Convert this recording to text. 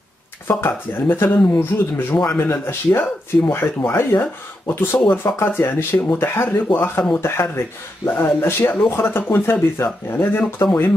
فقط. يعني مثلا وجود مجموعة من الأشياء في محيط معين وتصور فقط يعني شيء متحرك وآخر متحرك، الأشياء الأخرى تكون ثابتة. يعني هذه نقطة مهمة.